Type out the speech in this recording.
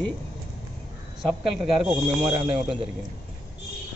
Sub collector గారికి ఒక memorandum ఇవ్వడం జరిగింది.